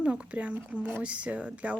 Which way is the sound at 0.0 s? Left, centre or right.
Centre.